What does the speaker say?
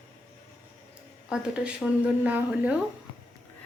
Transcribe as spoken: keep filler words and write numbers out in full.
অতটা সুন্দর না হলেও।